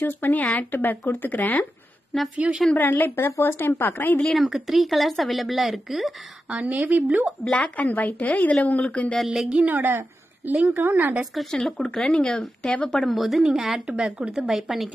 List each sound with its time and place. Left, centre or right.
0.0 s speech: left
2.3 s a woman's voice: centre
2.8 s speech: left
4.4 s speech: centre
6.5 s a woman's voice: right
7.4 s speech: left
9.3 s a woman's voice: centre
9.7 s a woman's voice: right
11.5 s a woman's voice: centre
13.8 s a woman's voice: centre